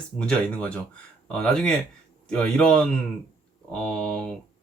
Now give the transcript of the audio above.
문제가 있는 거죠. 나중에 이런